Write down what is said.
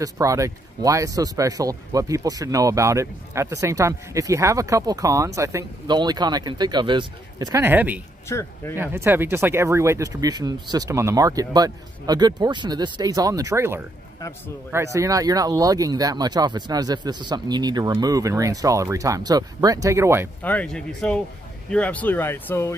This product, why it's so special, what people should know about it. At the same time, if you have a couple cons, I think the only con I can think of is it's kind of heavy. Sure. Yeah, it's heavy, just like every weight distribution system on the market. But a good portion of this stays on the trailer. Absolutely. Right. So you're not lugging that much off. It's not as if this is something you need to remove and reinstall every time. So Brent, take it away. All right, JP. So you're absolutely right. So